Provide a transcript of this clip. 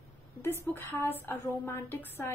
This book has a romantic side.